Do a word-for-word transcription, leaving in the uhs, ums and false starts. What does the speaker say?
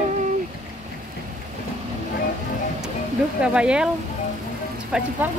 Duh, Kabayel. Cepat-cepat.